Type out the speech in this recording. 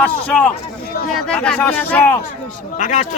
700, 700, 800।